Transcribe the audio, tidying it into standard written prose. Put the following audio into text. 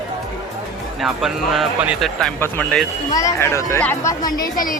आणि आपण पण इथे टाइमपास मंडळी ॲड होतोय. टाइमपास मंडळीचा.